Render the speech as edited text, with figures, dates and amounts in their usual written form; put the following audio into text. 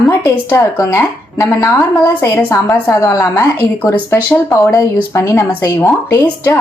செம்ம டேஸ்டா இருக்குங்க. நம்ம நார்மலா செய்யற சாம்பார் சாதம் இல்லாம இதுக்கு ஒரு special powder use பண்ணி நம்ம செய்வோம். டேஸ்ட்.